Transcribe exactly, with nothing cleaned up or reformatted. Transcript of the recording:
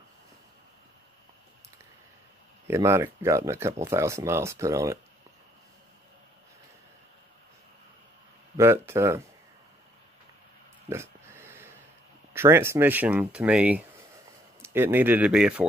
It might have gotten a couple thousand miles put on it. But uh, the transmission, to me, it needed to be a four.